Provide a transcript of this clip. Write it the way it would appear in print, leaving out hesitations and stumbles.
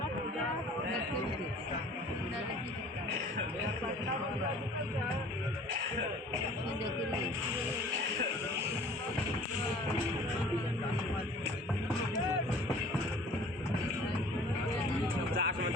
চাষ।